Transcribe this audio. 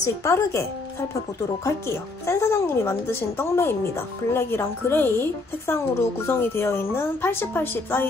빠르게 살펴보도록 할게요. 센 사장님이 만드신 떡메입니다. 블랙이랑 그레이 색상으로 구성이 되어 있는 80-80 사이즈.